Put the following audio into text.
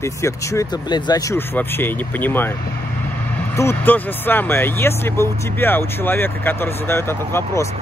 Эффект. Что это, блядь, за чушь вообще, я не понимаю. Тут то же самое. Если бы у тебя, у человека, который задает этот вопрос,